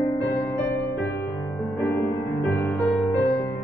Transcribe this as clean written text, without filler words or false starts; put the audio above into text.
(no speech)